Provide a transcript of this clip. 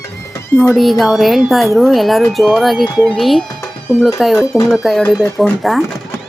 ನೋಡಿ, ಈಗ ಅವ್ರು ಹೇಳ್ತಾ ಇದ್ರು ಎಲ್ಲರೂ ಜೋರಾಗಿ ಕೂಗಿ ಕುಂಬಳಕಾಯಿ ಕುಂಬಳಕಾಯಿ ಹೊಡಿಬೇಕು ಅಂತ.